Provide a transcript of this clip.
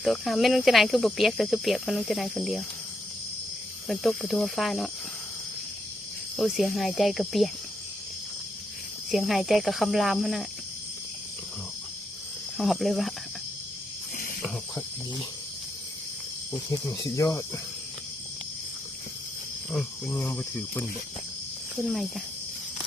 ตกค่ะแม่น้องเจนายคือบ่เปียกแต่คือเปียกเพราะน้องเจนายคนเดียว ฝนตกไปทั่วฟ้าเนาะ โอ้เสียงหายใจก็เปลี่ยน เสียงหายใจกับคำรามขนาด หอบเลยวะ หอบคักดี โอ้เฮ็ดนี่สุดยอด เอ้าเป็นยังบ่ถือคนบ่ ขึ้นใหม่จ้ะ